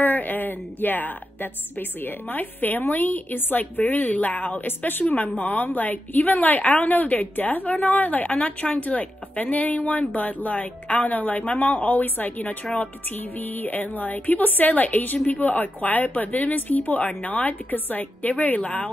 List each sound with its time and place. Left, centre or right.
0.0 s a woman's voice: left